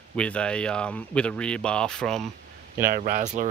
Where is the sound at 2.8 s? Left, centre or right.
Right.